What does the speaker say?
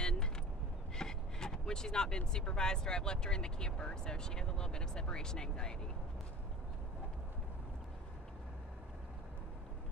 When she's not been supervised or I've left her in the camper, so she has a little bit of separation anxiety.